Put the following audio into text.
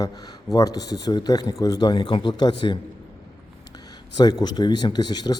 Вартості цієї техніки ось в даній комплектації. Цей коштує 8300.